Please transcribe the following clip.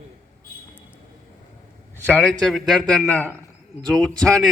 शाळेच्या विद्यार्थ्यांना जो उत्साहाने.